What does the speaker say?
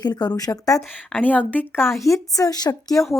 करू शकतात आणि अगदी काहीच शक्य होत.